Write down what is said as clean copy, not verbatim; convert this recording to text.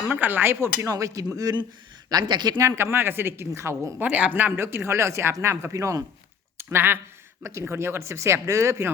มันก็หลายโพดพี่น้องไว้กินมื้ออื่น หลังจากเฮ็ดงานกลับมาก็สิได้กินข้าวบ่ได้อาบน้ำเดี๋ยวกินข้าวแล้วสิอาบน้ำกับพี่น้อง นะมากินข้าวเหนียวกันแซ่บๆเด้อพี่น้อง